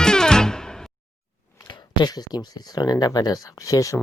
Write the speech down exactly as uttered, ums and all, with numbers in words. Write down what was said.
Cześć wszystkim, z tej strony Dawedosa. W dzisiejszym